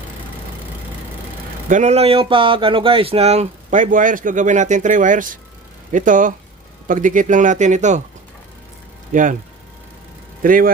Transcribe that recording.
Ganun lang yung pag ano guys ng 5 wires, gagawin natin 3 wires. Ito, pagdikit lang natin ito. Yan. 3 wires.